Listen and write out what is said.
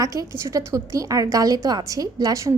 নাকে কিছুটা থুতনি আর গালে তো আছেই ব্লাশন।